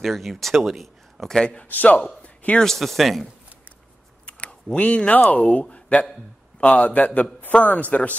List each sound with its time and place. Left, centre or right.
0.0 s speech: centre
1.2 s a man's voice: centre
1.6 s a man's voice: left
2.2 s a sound: left
2.6 s speech: centre
4.3 s a sound: left
5.3 s a man's voice: left